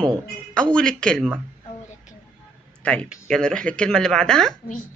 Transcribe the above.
أول الكلمة. أول الكلمة. طيب يلا نروح للكلمة اللي بعدها. Oui.